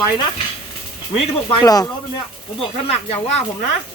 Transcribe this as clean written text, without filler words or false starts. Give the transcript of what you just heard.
ใบนะ มี16ใบ เหรอ รถแบบเนี้ยผมบอกถ้าหนักอย่าว่าผมนะ